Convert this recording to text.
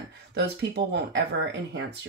Those people won't ever enhance your